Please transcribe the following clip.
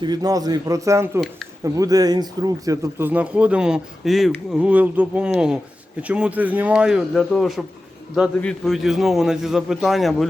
Від назви і проценту буде інструкція, тобто знаходимо і Google допомогу. І чому це знімаю? Для того, щоб дати відповіді знову на ці запитання, бо